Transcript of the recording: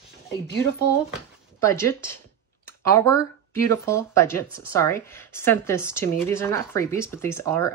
A Beautiful Budget, Our Beautiful Budgets, sorry, sent this to me. These are not freebies, but these are